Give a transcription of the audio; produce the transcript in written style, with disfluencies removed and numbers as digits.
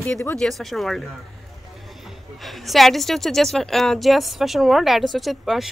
দিয়ে দিব GS fashion ওয়ার্ল্ডে। সো অ্যাড্রেসটি হচ্ছে GS fashion world, address হচ্ছে।